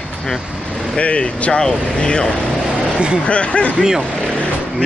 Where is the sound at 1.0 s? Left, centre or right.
Left.